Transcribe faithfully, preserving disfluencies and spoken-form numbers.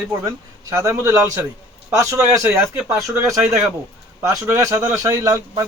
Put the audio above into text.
পরবেন সাদার মধ্যে লাল শাড়ি, পাঁচশো টাকার শাড়ি। আজকে পাঁচশো টাকার শাড়ি দেখাবো, পাঁচশো টাকা সাদা শাড়ি, লাল।